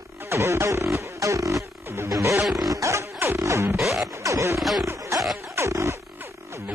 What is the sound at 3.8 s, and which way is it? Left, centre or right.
Music, centre.